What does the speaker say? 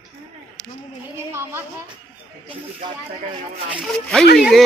এই রে।